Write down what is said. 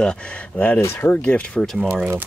That is her gift for tomorrow.